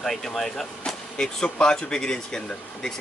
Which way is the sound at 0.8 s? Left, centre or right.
Centre.